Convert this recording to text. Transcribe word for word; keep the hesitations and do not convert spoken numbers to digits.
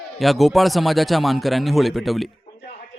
या गोपाळ समाजाच्या मानकऱ्यांनी होळी पेटवली.